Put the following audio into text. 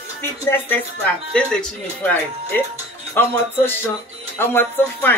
Fitness expert Ezechime fúnra rẹ̀, ọmọ tó ṣan, ọmọ tó fine.